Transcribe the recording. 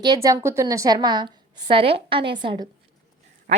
జంకుతున్న శర్మ సరే అనేశాడు.